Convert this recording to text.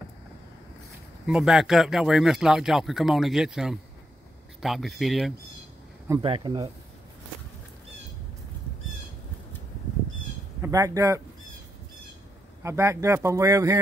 I'm gonna back up. That way Miss Lockjaw can come on and get some. Stop this video. I'm backing up. I backed up. I backed up. I'm way over here.